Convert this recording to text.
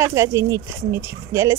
Las gallinitas, miren, ya les